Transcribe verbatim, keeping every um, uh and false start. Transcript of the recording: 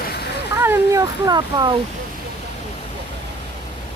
Ale mnie ochlapał.